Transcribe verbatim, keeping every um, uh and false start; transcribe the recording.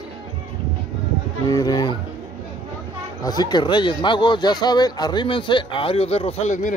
Miren. Así que Reyes Magos, ya saben, arrímense a Ario de Rosales, miren.